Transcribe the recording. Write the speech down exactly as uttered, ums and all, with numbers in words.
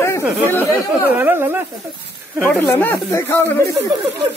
लाना लाना फोटो लाना देखा।